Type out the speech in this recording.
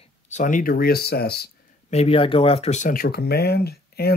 So I need to reassess. Maybe I go after Central Command and